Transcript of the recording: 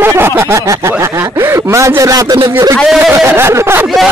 मान्छे रातो नै।